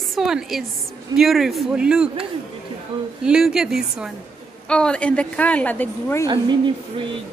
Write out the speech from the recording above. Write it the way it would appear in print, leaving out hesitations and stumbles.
This one is beautiful. Look. Very beautiful. Look at this one. Oh, and the color, the gray. A mini fridge.